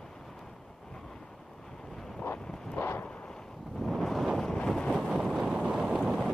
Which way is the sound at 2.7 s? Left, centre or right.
Left.